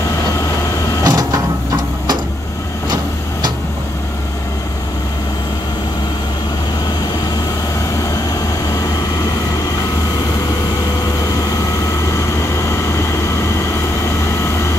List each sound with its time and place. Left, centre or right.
1.0 s printer: right